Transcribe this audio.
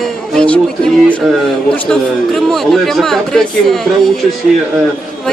Речи быть не может. То, что в Крыму, это Олег прямая Закапка, який агрессия брав участь.